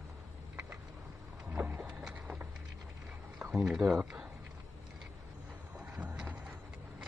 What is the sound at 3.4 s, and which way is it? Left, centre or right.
Speech, centre.